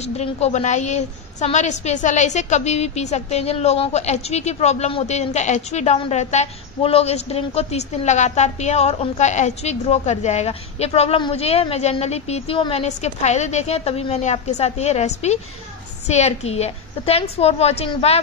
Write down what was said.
Drink को बनाइए, summer special है, इसे कभी भी पी सकते हैं। जिन लोगों को HB की प्रॉब्लम होती है, जिनका HB down रहता है, वो लोग इस ड्रिंक को 30 दिन लगातार पिए और उनका HB grow कर जाएगा। ये प्रॉब्लम मुझे है, मैं जनरली पीती हूँ, मैंने इसके फ़ायदे देखे हैं, तभी मैंने आपके साथ ये रेसिपी शेयर की है। तो thanks for watching, bye.